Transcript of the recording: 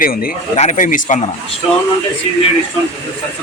ఉంది, దానిపై మీ స్పందన? స్టోన్ అంటే సీజెడ్ స్టోన్.